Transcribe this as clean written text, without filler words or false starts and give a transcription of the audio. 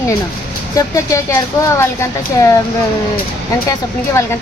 నేను చెప్తే కేకేఆర్కు వాళ్ళకంతా వెంకటేశ్వరకి వాళ్ళకంతా.